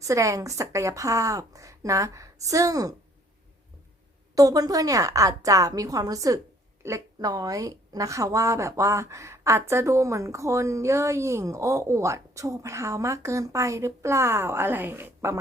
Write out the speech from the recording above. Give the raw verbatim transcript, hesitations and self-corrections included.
แสดงศักยภาพนะ ซึ่ง ตัวเพื่อนๆเนี่ยอาจจะมีความรู้สึกเล็กน้อยนะคะว่าแบบว่าอาจจะดูเหมือนคนเย่อหยิ่งโอ้อวด โชว์พราวมากเกินไปหรือเปล่าอะไรประมาณ